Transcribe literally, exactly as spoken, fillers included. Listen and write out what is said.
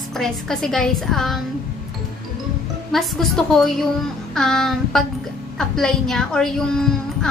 Express. Kasi guys, um, mas gusto ko yung um, pag-apply niya or yung